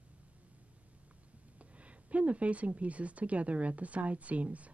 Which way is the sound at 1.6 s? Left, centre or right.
Right.